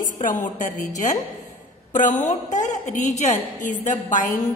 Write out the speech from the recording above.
Promoter region. Promoter region is the